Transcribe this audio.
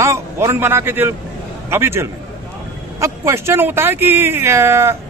Warrant बना के jail, अभी जेल में। अब क्वेश्चन होता है कि